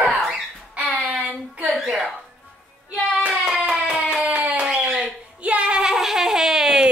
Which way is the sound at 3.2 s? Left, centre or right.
Right.